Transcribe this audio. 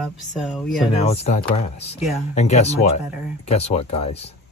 So yeah. So now it's not grass. Yeah. And guess what? Better. Guess what, guys?